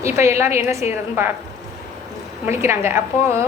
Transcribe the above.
இப்போ எல்லோரும் என்ன செய்கிறதுன்னு முழிக்கிறாங்க. அப்போது.